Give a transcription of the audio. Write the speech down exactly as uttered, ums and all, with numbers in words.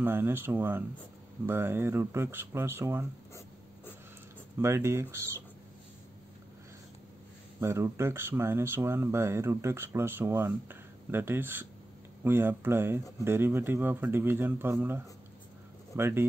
Minus one by root x plus one by dx, by root x minus one by root x plus one, that is, we apply derivative of division formula by.